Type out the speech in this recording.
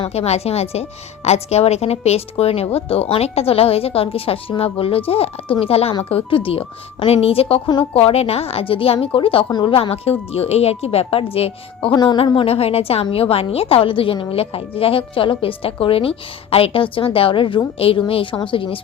আমাকে মাঝে মাঝে। আজকে আবার এখানে পেস্ট করে নেব। তো অনেকটা তোলা হয়েছে, কারণ কি শাশুড়িমা বললো যে তুমি তাহলে আমাকেও একটু দিও, মানে নিজে কখনো করে না, আর যদি আমি করি তখন বলবো আমাকেও দিও, এই আর কি ব্যাপার, যে কখনো ওনার মনে হয় না যে আমিও বানিয়ে তাহলে দুজনে মিলে খাই। যাই হোক চলো পেস্টটা করে নিই। আর এটা হচ্ছে আমার দেওরের রুম, এই রুমে এই সমস্ত জিনিস।